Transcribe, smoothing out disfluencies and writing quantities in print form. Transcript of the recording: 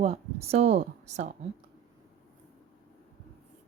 วกโซ่ 2